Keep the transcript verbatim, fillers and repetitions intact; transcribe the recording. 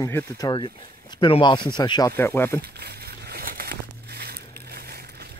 And hit the target. It's been a while since I shot that weapon.